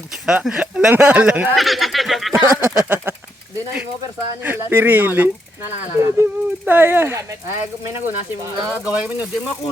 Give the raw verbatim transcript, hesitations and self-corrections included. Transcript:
Ka. Alang-alang. Di na mo persa ni Pirili. Nalang alang. Di mo tayo. Ay, may naguna si mga Gaway mo di mo.